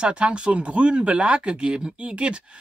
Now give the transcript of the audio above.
Tank so einen grünen Belag gegeben. Igitt.